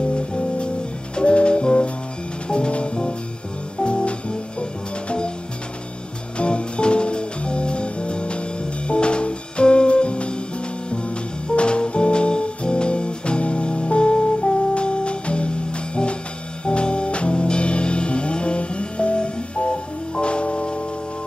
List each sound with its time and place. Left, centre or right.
1.1 s music: left
6.3 s music: left
11.4 s music: left
16.6 s music: left